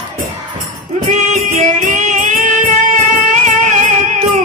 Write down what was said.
वीजळी रे.